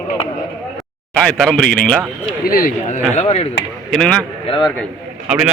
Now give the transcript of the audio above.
காய் தரம் பிரிக்கிறீங்களா? இல்லை இல்லைங்க, அது இளவாரம் எடுக்கணும். என்னங்கண்ணா? இளவார காய். அப்படின்னா.